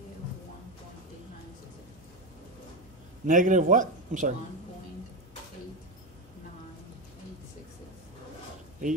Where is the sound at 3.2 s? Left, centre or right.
Right.